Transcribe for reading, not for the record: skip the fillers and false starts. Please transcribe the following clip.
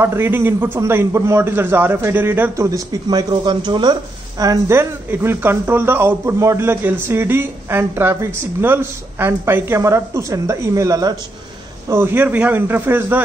Reading input from the input module, that is RFID reader, through this PIC microcontroller, and then it will control the output module like LCD and traffic signals and Picamera to send the email alerts. So here we have interfaced the